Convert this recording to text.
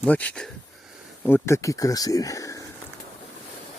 Бачите, от такі красиві.